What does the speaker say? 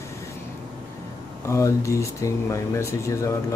All these things, my messages are.